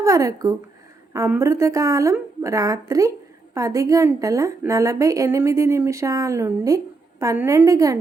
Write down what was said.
వరకు. అమృతకాలం రాత్రి 10:48 నుండి 12.